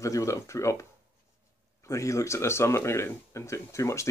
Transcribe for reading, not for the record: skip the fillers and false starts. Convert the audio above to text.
Video that I've put up where he looks at this, so I'm not going to get into it in too much